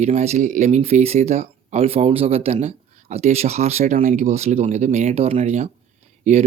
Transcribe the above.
ഈ ഒരു മാച്ചിൽ ലെമീൻ ഫേസ് ചെയ്ത ആ ഒരു ഫൗൾസൊക്കെ തന്നെ അത്യാവശ്യം ഹാർഷായിട്ടാണ് എനിക്ക് പേഴ്സണലി തോന്നിയത്. മെയിനായിട്ട് പറഞ്ഞു കഴിഞ്ഞാൽ ഈ ഒരു